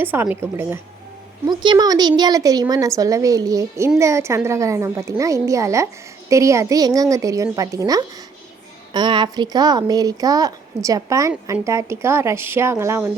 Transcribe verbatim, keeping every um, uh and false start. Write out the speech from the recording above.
சாமி கும்பிடுங்க. முக்கியமாக வந்து இந்தியாவில் தெரியுமா நான் சொல்லவே இல்லையே. இந்த சந்திரகிரகணம் பார்த்திங்கன்னா இந்தியாவில் தெரியாது. எங்கெங்கே தெரியும்னு பார்த்தீங்கன்னா Africa, America, Japan, Antarctica, Russia அங்கெல்லாம் வந்து.